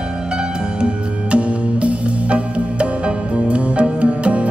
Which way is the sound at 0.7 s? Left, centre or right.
Right.